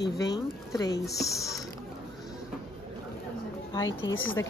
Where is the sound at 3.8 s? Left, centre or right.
Left.